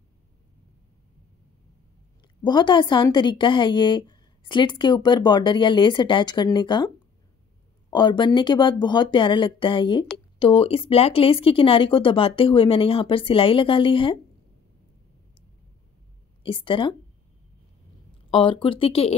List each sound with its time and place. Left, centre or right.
2.4 s a woman's voice: centre
7.9 s a woman's voice: centre
16.4 s a woman's voice: centre
18.3 s a woman's voice: centre